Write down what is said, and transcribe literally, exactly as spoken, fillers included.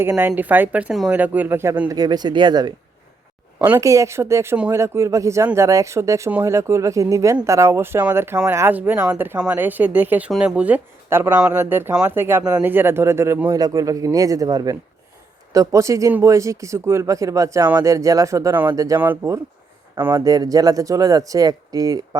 থেকে ninety five percent মহিলা কোয়েল পাখি আপনাদেরকে বেছে দেওয়া যাবে। অনেকেই একশোতে একশো মহিলা কোয়েল পাখি চান। যারা একশোতে একশো মহিলা কোয়েল পাখি নেবেন, তারা অবশ্যই আমাদের খামারে আসবেন। আমাদের খামারে এসে দেখে শুনে বুঝে তারপর আমাদের খামার থেকে আপনারা নিজেরা ধরে ধরে মহিলা কোয়েল পাখি নিয়ে যেতে পারবেন। তো পঁচিশ দিন বয়সী কিছু কোয়েল পাখির বাচ্চা আমাদের জেলা সদর, আমাদের জামালপুর, আমাদের জেলাতে চলে যাচ্ছে একটি।